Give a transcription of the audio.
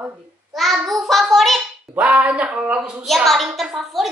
Lagu favorit? Banyak kalau lagu susah. Ya paling terfavorit.